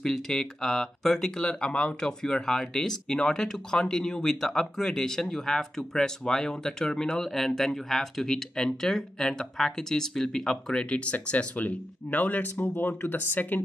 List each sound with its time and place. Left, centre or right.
0.0 s speech: centre
7.2 s speech: centre
10.9 s speech: left